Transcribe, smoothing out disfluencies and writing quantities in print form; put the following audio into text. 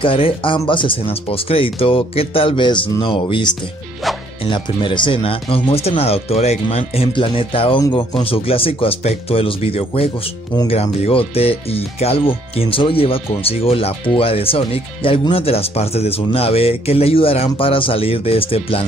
Explicaré ambas escenas postcrédito que tal vez no viste. En la primera escena nos muestran a Dr. Eggman en Planeta Hongo con su clásico aspecto de los videojuegos, un gran bigote y calvo, quien solo lleva consigo la púa de Sonic y algunas de las partes de su nave que le ayudarán para salir de este planeta.